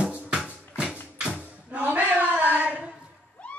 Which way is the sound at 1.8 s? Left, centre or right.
Right.